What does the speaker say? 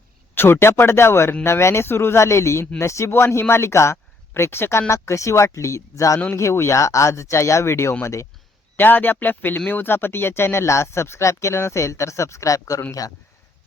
छोट्या पडद्यावर नव्याने सुरू झालेली नशीबवान ही मालिका प्रेक्षकांना कशी वाटली, जाणून घेऊया आजच्या या व्हिडिओमध्ये. त्याआधी आपल्या फिल्मी उचापती या चॅनलला सबस्क्राईब केलं नसेल तर सबस्क्राईब करून घ्या.